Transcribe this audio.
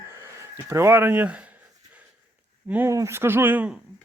І приварені. Ну, скажу,